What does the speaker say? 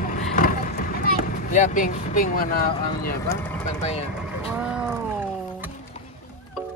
Ya, pink, pink warna anunya apa? Pantainya. Wow.